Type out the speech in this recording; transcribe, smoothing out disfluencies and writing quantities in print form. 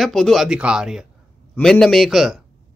පොදු අධිකාරිය. මෙන්න මේක.